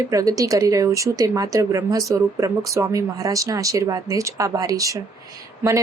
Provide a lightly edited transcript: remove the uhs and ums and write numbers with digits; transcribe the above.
પ્રગતિ કરી રહ્યો છું તે માત્ર બ્રહ્મ સ્વરૂપ પ્રમુખ સ્વામી મહારાજના આશીર્વાદને જ આભારી છે. મને.